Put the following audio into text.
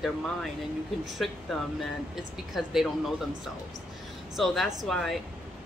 Their mind and you can trick them, and it's because they don't know themselves. So that's why.